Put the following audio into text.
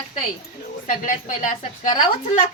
लागतंय. सगळ्यात पहिलं असं करावंच लागतं.